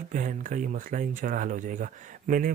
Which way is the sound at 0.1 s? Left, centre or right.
Right.